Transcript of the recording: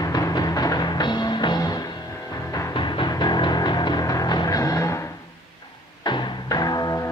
(no speech)